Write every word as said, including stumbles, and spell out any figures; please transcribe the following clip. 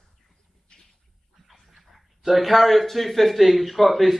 So a carry of two fifty, which is quite pleased.